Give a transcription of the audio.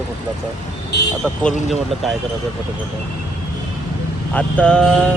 म्हटलं आता आता करून घे म्हटलं, काय करायचं आहे पटापट. आता.